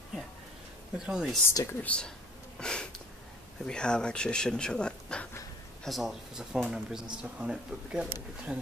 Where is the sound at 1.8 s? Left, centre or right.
Centre.